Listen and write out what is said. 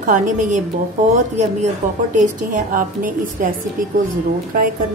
खाने में ये बहुत यम्मी और बहुत टेस्टी है। आपने इस रेसिपी को ज़रूर ट्राई करना।